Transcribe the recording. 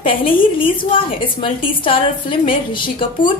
पहले ही रिलीज हुआ है। इस multi starrer film में ऋषि कपूर,